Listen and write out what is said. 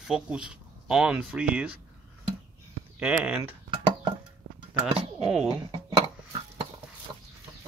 Focus on freeze, and that's all.